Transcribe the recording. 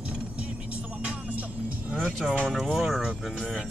That's all underwater up in there.